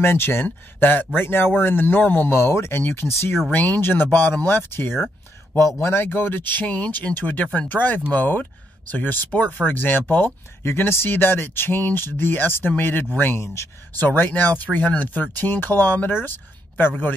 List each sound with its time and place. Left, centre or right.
0.0 s speech: left
2.3 s speech: left
3.5 s speech: left
3.8 s speech: left
6.0 s speech: left